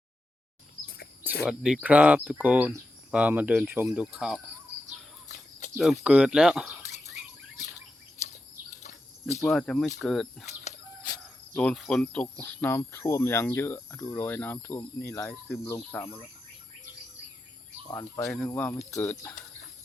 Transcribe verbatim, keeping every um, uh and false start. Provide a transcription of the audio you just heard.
สวัสดีครับทุกคนพามาเดินชมดูข้าว เริ่มเกิดแล้ว นึกว่าจะไม่เกิด โดนฝนตกน้ำท่วมอย่างเยอะ ดูรอยน้ำท่วมนี่ไหลซึมลงสระหมดแล้วผ่านไปนึกว่าไม่เกิด